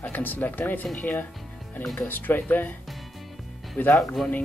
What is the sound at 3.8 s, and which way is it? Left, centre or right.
Speech, left.